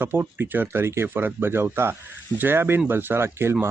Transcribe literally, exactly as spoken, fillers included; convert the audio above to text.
Support teacher તરીકે ફરજ બજાવતા જયાબેન બલસારા ખેલ.